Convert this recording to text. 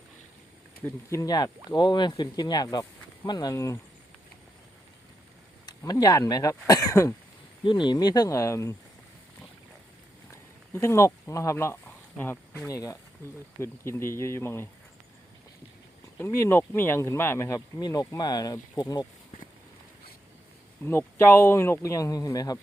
ขึ้นกินยากโอ้ยขึ้นกินยากดอก มันย่านไหมครับ อยู่นี่มีทั้งนกนะครับเนาะนะครับนี่ก็ ขึ้นกินดีอยู่หมองนี้ มันมีนกมีหยังขึ้นมาไหมครับ มีนกมานะพวกนก นกเจ้านกหยังเห็นไหมครับ